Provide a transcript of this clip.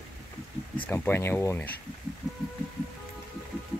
С компанией Олмиш.